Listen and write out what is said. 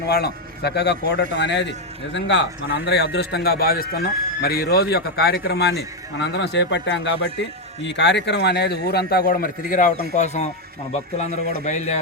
వాళ్ళం చక్కగా కూడటం అనేది నిజంగా మనందరి అదృష్టంగా భావిస్తున్నాం. మరి ఈ రోజు యొక్క కార్యక్రమాన్ని మనందరం చేపట్టాం కాబట్టి ఈ కార్యక్రమం అనేది ఊరంతా కూడా మరి తిరిగి రావటం కోసం మన భక్తులందరూ కూడా బయలుదేరి.